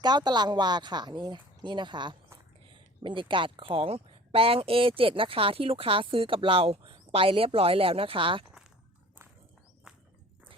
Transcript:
9 ตารางวาค่ะนี่นะคะ บรรยากาศของแปลง A7 นะคะที่ลูกค้าซื้อกับเราไปเรียบร้อยแล้วนะคะ